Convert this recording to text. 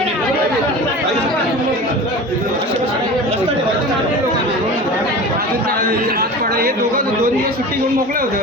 हे दोघं 2 दिवस सुट्टी घेऊन मोकळे होते.